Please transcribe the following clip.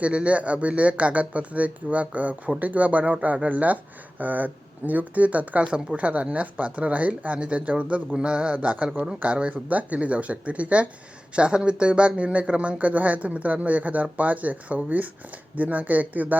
केलेले अभिलेख, कागदपत्रे किंवा खोटे किंवा बनावट आढळल्यास नियुक्ती तत्काळ संपुष्टात आणण्यास पात्र राहील आणि त्यांच्याविरुद्ध गुन्हा दाखल करून कारवाईसुद्धा केली जाऊ शकते. ठीक आहे. शासन वित्त विभाग निर्णय क्रमांक जो आहे तो मित्रांनो 1005/126, दिनांक 31/10.